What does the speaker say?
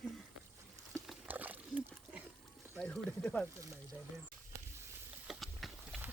ভাই উঠাইতে পারছেন না এটা।